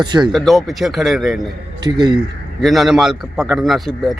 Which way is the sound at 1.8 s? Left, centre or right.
Centre.